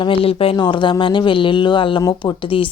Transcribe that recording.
వెల్లుల్లిపాయ నూరదామని వెల్లుల్లి అల్లము పొట్టు తీసి.